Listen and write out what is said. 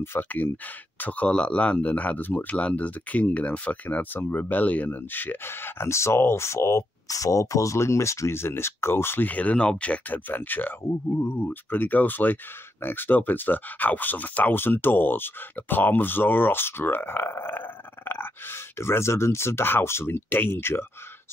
Fucking took all that land and had as much land as the king, and then fucking had some rebellion and shit. And solve four puzzling mysteries in this ghostly hidden object adventure. Ooh, it's pretty ghostly. Next up, it's the House of a Thousand Doors, the Palm of Zoroaster. The residents of the house are in danger.